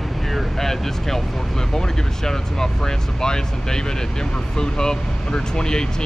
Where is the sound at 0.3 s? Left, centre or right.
Centre.